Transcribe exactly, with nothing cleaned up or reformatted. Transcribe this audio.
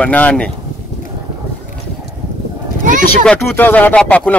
Nane. Nikishikwa elfu mbili hata hapa hakuna.